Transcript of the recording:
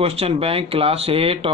Question bank class 8।